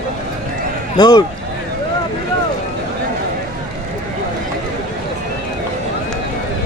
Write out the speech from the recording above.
No.